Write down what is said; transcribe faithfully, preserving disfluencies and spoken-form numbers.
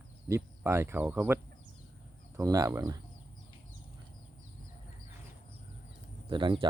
ดิบปลายเขาเขาเบิด ทงหน้าเบื้องนะ แต่หลังจาก